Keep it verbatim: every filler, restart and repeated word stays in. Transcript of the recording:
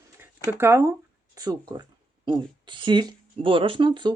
Какао, цукор, ой, сіль, борошно, цукор.